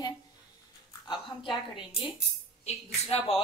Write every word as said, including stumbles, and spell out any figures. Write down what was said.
अब हम क्या करेंगे, एक दूसरा बाउल।